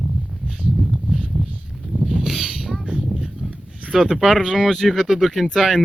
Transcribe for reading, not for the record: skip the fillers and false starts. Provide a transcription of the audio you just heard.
Все, тепер вже можеш їхати до кінця і